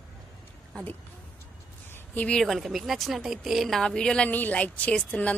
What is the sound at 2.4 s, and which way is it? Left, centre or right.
Speech, centre.